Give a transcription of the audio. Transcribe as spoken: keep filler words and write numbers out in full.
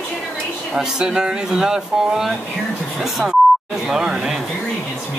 I was sitting underneath another four-wheeler. This son is lower than me.